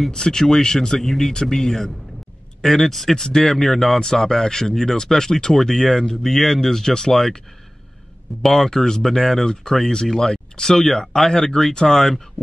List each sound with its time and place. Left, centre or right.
0.1 s speech: left
2.8 s speech: centre